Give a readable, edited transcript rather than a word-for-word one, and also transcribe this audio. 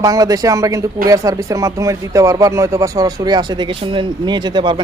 বাংলাদেশে আমরা কিন্তু কুরিয়ার সার্ভিসের মাধ্যমে দিতে পারবো, আর নয়তো বা সরাসরি আসে দেখে শুনে নিয়ে যেতে পারবেন।